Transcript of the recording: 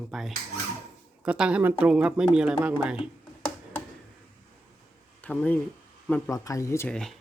ไป ก็ตั้งให้มันตรงครับไม่มีอะไรมากมาย ทำให้มันปลอดภัยเฉยๆ